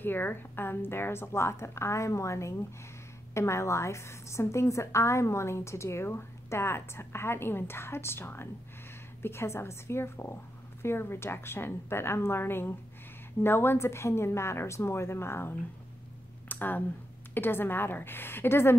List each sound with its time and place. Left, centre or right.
0.0 s a woman's voice: left
16.4 s a sound: left
17.3 s a woman's voice: left